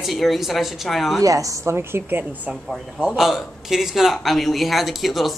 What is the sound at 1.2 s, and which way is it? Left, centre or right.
Speech, right.